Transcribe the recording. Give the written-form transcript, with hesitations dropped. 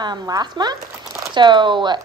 last month. So